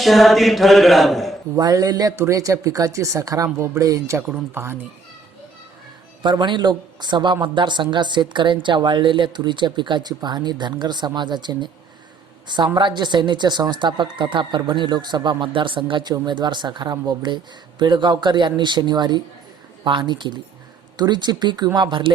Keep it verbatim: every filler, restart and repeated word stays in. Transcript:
शहरातील ठळक घडामोडी. वाळलेल्या तुरीच्या पिकाची सखाराम बोबडे यांच्याकडून पाहणी. परभणी लोकसभा मतदारसंघात शेतकऱ्यांच्या वाळलेल्या तुरीच्या पिकाची पाहणी धनगर समाजाचे ने साम्राज्य सेनेचे संस्थापक तथा परभणी लोकसभा मतदारसंघाचे उमेदवार सखाराम बोबडे पेडगावकर यांनी शनिवारी पाहणी केली. तुरीची पीक विमा भरले.